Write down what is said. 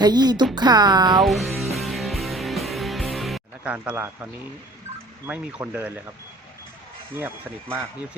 ขยี้ทุกข่าว สถานการณ์ตลาดตอนนี้ ไม่มีคนเดินเลยครับ เงียบสนิทมากนี่